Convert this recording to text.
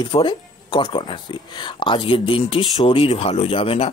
এরপরে কর্কট রাশি। আজকের দিনটি শরীর ভালো যাবে না।